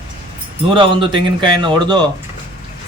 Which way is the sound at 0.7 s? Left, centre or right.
Right.